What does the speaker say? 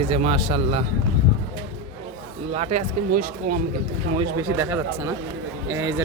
এই যে মাশাআল্লাহ, লাটে আজকে মহিষ কম, কিন্তু মহিষ বেশি দেখা যাচ্ছে না। এই যে।